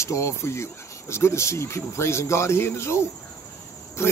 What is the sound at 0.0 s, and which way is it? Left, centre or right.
Speech, left.